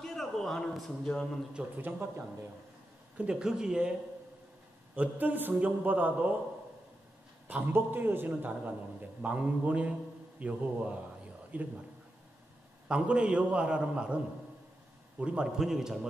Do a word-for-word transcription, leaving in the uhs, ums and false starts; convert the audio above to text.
학개라고 하는 성경은 저 두 장밖에 안 돼요. 근데 거기에 어떤 성경보다도 반복되어지는 단어가 나오는데 만군의 여호와여 이런 말입니다. 만군의 여호와라는 말은 우리말이 번역이 잘못.